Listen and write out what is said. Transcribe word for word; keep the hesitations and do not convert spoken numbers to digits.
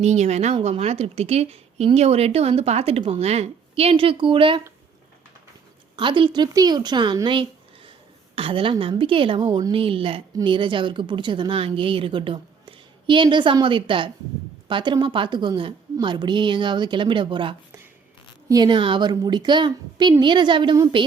நீங்கள் வேணா உங்கள் மன திருப்திக்கு இங்கே ஒரு எட்டு வந்து பார்த்துட்டு போங்க என்று கூட அதில் திருப்தியுற்ற அன்னை, அதெல்லாம் நம்பிக்கை இல்லாமல் ஒன்றும் இல்லை, நீரஜாவிற்கு பிடிச்சதுன்னா அங்கேயே இருக்கட்டும் என்று சம்மதித்தார். பத்திரமா பார்த்துக்கோங்க, மறுபடியும் எங்காவது கிளம்பிட போறா என அவர் முடிக்க பின் நீரஜாவிடமும்.